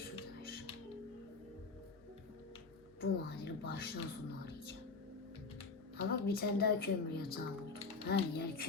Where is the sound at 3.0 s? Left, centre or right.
Left.